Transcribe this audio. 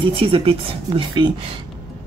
It is a bit whiffy.